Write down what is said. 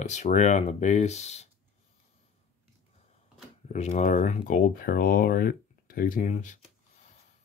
Saraya on the base. There's another gold parallel, right? Tag teams.